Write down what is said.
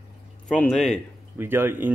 From there, we go